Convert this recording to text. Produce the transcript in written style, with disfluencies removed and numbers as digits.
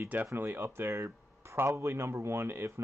Definitely up there, probably number one, if